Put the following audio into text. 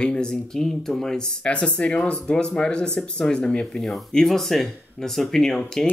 Bohemians em quinto, mas essas seriam as duas maiores decepções, na minha opinião. E você, na sua opinião, quem